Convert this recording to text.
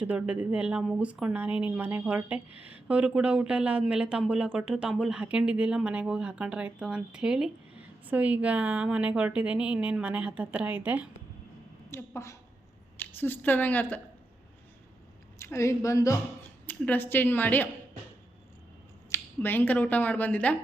ದೊಡ್ಡದಿದೆ. ಎಲ್ಲ ಮುಗಿಸ್ಕೊಂಡು ನಾನೇ ನಿನ್ನ ಮನೆಗೆ ಹೊರಟೆ. ಅವರು ಕೂಡ ಊಟ ಎಲ್ಲ ಆದಮೇಲೆ ತಾಂಬೂಲ ಕೊಟ್ಟರು. ತಾಂಬೂಲ ಹಾಕೊಂಡಿದ್ದಿಲ್ಲ, ಮನೆಗೆ ಹೋಗಿ ಹಾಕೊಂಡ್ರಾಯ್ತು ಅಂಥೇಳಿ. ಸೊ ಈಗ ಮನೆಗೆ ಹೊರಟಿದ್ದೀನಿ. ಇನ್ನೇನು ಮನೆ ಹತ್ತತ್ರ ಇದೆ. ಯಪ್ಪ, ಸುಸ್ತಾದಂಗೆ ಆತ. ಈಗ ಬಂದು ಡ್ರೆಸ್ ಚೇಂಜ್ ಮಾಡಿ ಭಯಂಕರ ಊಟ ಮಾಡಿ ಬಂದಿದ್ದೆ.